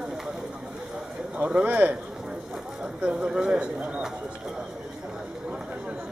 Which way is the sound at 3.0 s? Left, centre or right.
Centre.